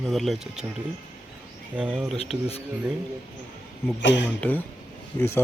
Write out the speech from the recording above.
నిద్రలేచి వచ్చాడు. నేను రెస్ట్ తీసుకుంది ముగ్గేయమంటే ఈసారి.